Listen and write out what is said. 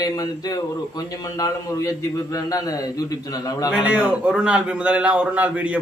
வந்துட்டு ஒரு கொஞ்சம் மண்டாலும் ஒரு உயர்த்தி விடுறேன்னா அந்த யூடியூப் சேனல் அவ்வளோ. உண்மையிலேயே ஒரு நாள் முதலெல்லாம் ஒரு நாள் வீடியோ.